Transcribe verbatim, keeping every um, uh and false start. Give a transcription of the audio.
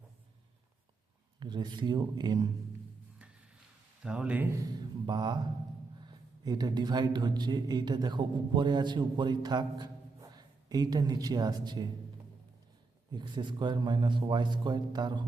Ratio M. তাহলে বা এটা ডিভাইড হচ্ছে, এইটা দেখো উপরে আছে, উপরেই থাক, এইটা নিচে আসছে, x square minus y square তার।